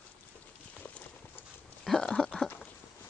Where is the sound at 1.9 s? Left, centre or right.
Centre.